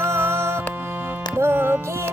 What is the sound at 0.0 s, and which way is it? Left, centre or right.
Music, right.